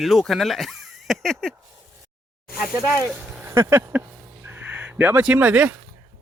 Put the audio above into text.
ลูกแค่นั้นแหละ อาจจะได้ เดี๋ยวมาชิมหน่อยสิ